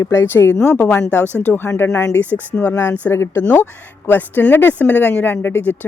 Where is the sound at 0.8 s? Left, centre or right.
Centre.